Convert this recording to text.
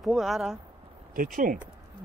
보면 알아. 대충.